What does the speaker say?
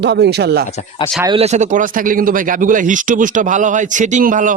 হবে ইনশাল্লাহ। আচ্ছা, আর সায়লের সাথে ক্রস থাকলে কিন্তু ভাই গাবিগুলা হিষ্টপুষ্ট ভালো হয়, সেটিং ভালো।